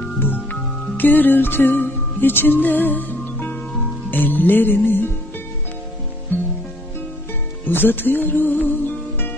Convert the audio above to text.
Bu gürültü içinde ellerimi uzatıyorum.